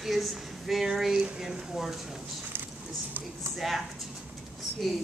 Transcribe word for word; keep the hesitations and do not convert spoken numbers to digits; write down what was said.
Is very important, this exact page.